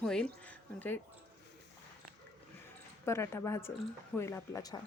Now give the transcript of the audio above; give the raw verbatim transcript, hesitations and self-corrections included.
होईल, म्हणजे पराठा भाजून होईल आपला छान.